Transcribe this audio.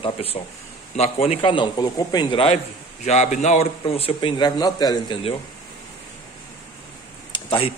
Tá, pessoal? Na Konica não. Colocou o pendrive, já abre na hora para você o pendrive na tela, entendeu? Tá.